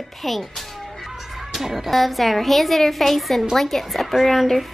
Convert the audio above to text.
Paint. Cuddled up. I have her hands at her face and blankets up around her.